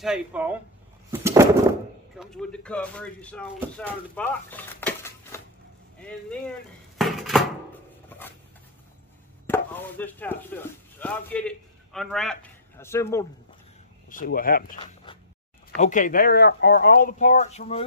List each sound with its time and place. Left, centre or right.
0.0 s speech: centre
1.2 s a sound: centre
2.1 s speech: centre
7.0 s dishes: centre
9.5 s speech: centre
14.0 s speech: left
15.8 s speech: left